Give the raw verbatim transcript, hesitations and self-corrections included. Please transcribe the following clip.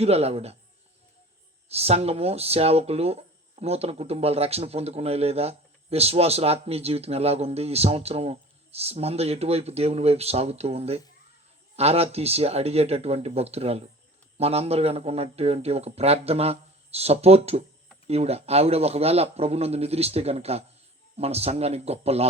ఆవిడ. సంఘము, సేవకులు, నూతన కుటుంబాలు రక్షణ పొందుకున్నాయి లేదా, విశ్వాసుల ఆత్మీయ జీవితం ఎలాగుంది, ఈ సంవత్సరం మంద ఎటువైపు దేవుని వైపు సాగుతూ ఉంది, ఆరా తీసి అడిగేటటువంటి భక్తురాలు. మనందరూ వెనుకున్నటువంటి ఒక ప్రార్థన సపోర్టు ఈవిడ. ఆవిడ ఒకవేళ ప్రభునందు నిద్రిస్తే కనుక మన సంఘానికి గొప్ప లాస్.